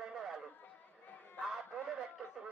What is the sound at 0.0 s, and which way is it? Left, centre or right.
Run, centre.